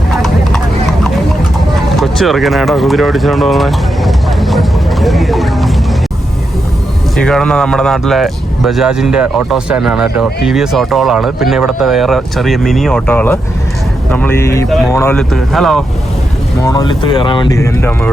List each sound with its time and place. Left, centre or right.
0.2 s clip-clop: centre
2.0 s a sound: centre
7.2 s speech: centre
16.6 s speech: centre